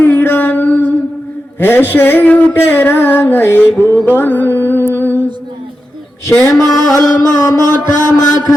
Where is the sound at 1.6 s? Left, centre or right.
Left.